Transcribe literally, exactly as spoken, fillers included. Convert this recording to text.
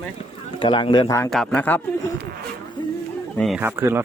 กำลังเดินทางกลับนะครับ นี่ครับขึ้นรถ